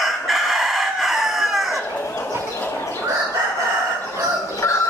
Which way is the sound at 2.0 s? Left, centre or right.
Left.